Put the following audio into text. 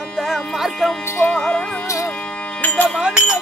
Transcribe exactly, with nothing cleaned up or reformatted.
அந்த மார்க்கம் போறேன். இந்த மாநில.